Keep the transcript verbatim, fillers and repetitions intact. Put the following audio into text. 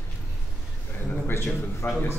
Another question from the front, yes?